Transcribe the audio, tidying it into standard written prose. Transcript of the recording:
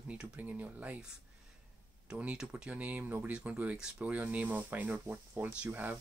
Need to bring in your life. Don't need to put your name. Nobody's going to explore your name or find out what faults you have.